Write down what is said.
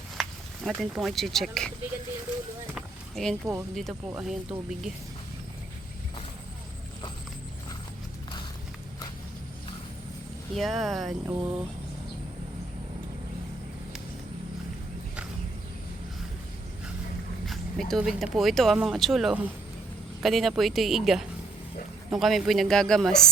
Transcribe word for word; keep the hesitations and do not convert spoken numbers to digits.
Atin pong i-check. Ayan po, dito po, ayan tubig. Yan, oh. May tubig na po ito, ang mga chulo. Kanina po ito yung iga. Nung kami po nagagamas.